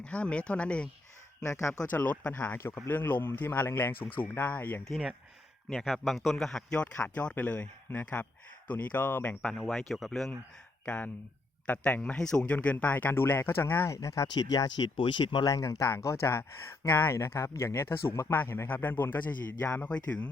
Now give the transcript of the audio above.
5 เมตรเท่านั้นเอง นะครับ ก็จะลดปัญหาเกี่ยวกับเรื่องลมที่มาแรงๆสูงๆได้อย่างที่เนี่ยครับบางต้นก็หักยอดขาดยอดไปเลยนะครับ ตัวนี้ก็แบ่งปันเอาไว้เกี่ยวกับเรื่องการตัดแต่งไม่ให้สูงจนเกินไป การดูแลก็จะง่ายนะครับ ฉีดยาฉีดปุ๋ยฉีดแมลงต่างๆ ก็จะง่ายนะครับ อย่างนี้ถ้าสูงมากๆเห็นไหมครับ ด้านบนก็จะฉีดยาไม่ค่อยถึง